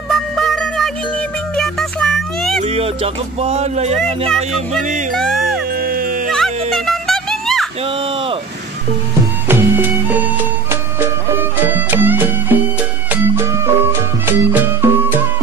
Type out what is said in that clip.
Bang Baron lagi ngibing di atas langit. Lihat, cakep banget layangan yang ayo beli. Yuk, kita nontonin yuk. Yuk.